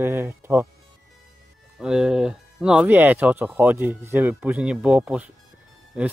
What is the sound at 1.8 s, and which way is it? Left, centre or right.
Speech, centre.